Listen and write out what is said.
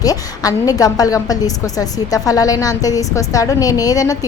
అన్ని గంపలు గంపలు తీసుకొస్తాడు. సీతాఫలాలైనా అంతే తీసుకొస్తాడు. నేను ఏదైనా.